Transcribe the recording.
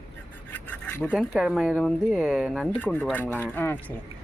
புதன்கிழமையில வந்து நண்டு கொண்டு வாங்கலாம். ஆ சரி.